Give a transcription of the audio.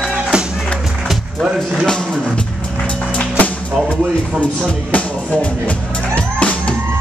Ladies and gentlemen, all the way from sunny California.